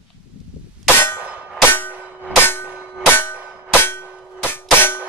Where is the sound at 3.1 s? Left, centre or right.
Left.